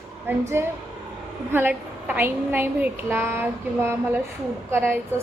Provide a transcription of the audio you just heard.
म्हणजे मला टाईम नाही भेटला किंवा मला शूट करायचं.